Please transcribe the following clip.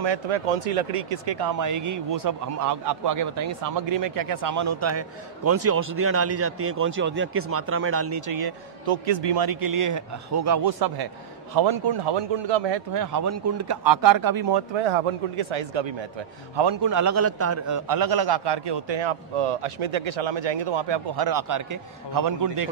महत्व है, कौन सी लकड़ी किसके काम आएगी वो सब हम आपको आगे बताएंगे। सामग्री में क्या क्या सामान होता है, कौन सी औषधियाँ डाली जाती हैं, कौन सी औषधियाँ किस मात्रा में डालनी चाहिए, तो किस बीमारी के लिए होगा, वो सब है। हवन कुंड का महत्व है, हवन कुंड का आकार का भी महत्व है, हवन कुंड के साइज का भी महत्व है। हवन कुंड अलग अलग आकार के होते हैं। आप अश्वमेध यज्ञशाला में जाएंगे तो वहाँ पे आपको हर आकार के हवन कुंड।